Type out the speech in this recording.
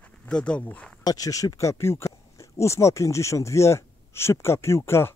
Do domu. Patrzcie, szybka piłka. 8:52, szybka piłka.